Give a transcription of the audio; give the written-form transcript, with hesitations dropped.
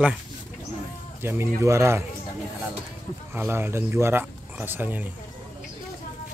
Lah, jamin juara. Jamin halal. Halal dan juara rasanya nih.